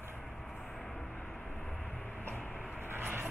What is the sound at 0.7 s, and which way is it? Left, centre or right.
Vehicle, centre.